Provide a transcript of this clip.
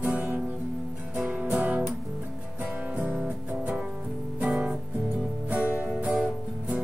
(no speech)